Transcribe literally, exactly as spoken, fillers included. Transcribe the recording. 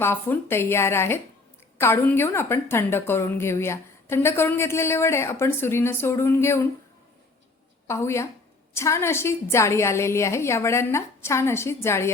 वाफून तयार आहेत. काढून घेऊन आपण थंड करून घेऊया. थंड करून घेतलेले वडे आपण सुरीनं सोडून घेऊन पाहूया. छान अशी जाळी आलेली आहे या वड्यांना, छान अशी जाळी.